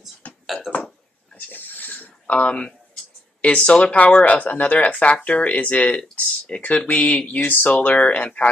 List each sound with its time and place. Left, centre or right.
0.2 s burping: left
1.5 s a sound: left
3.4 s speech: left
6.9 s speech: left